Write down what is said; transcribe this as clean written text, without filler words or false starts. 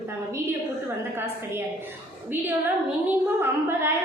Video போட்டு வந்த காசு கிடையாது. வீடியோலாம் மினிமம் 50,000.